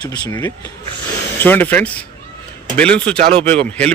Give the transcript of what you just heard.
చూపిస్తుంది చూడండి friends, balloons చాలా ఉపయోగం.